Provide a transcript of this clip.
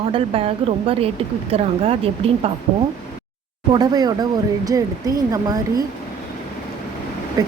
Model back ரொம்ப ரேட்டுக்கு விற்கிறாங்க. அது எப்படின்னு பார்ப்போம். புடவையோட ஒரு எட்ஜை எடுத்து இந்த மாதிரி.